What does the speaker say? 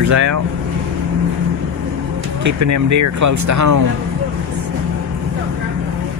Out, keeping them deer close to home.